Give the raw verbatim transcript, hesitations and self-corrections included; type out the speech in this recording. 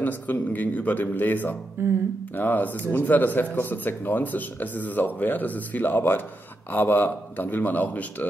Gründen gegenüber dem Leser. Mhm. Ja, es ist unfair, das Heft kostet sechs neunzig, es ist es auch wert, es ist viel Arbeit, aber dann will man auch nicht